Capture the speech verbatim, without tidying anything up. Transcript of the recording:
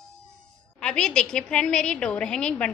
अभी देखिए फ्रेंड, मेरी डोर हैंगिंग बन।